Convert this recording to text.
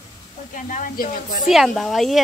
Porque andaba en todo. Sí, andaba ahí.